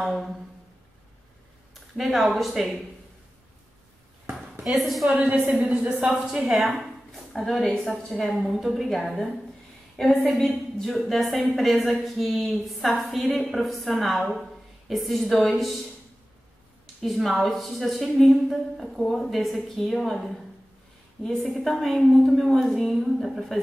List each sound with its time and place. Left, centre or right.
0.0 s a sound: centre
2.0 s a woman's voice: centre
4.6 s a woman's voice: centre
5.1 s a woman's voice: right
7.1 s a woman's voice: centre
16.8 s a woman's voice: centre